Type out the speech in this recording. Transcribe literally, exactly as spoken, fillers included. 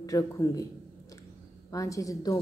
रखूँगी। पाँच इंच दो।